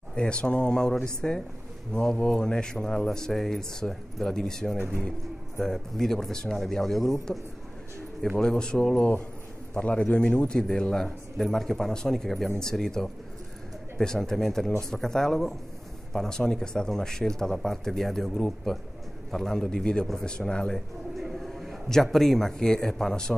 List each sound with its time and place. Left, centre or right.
0.1 s a man's voice: centre
8.4 s a man's voice: centre
21.2 s a man's voice: centre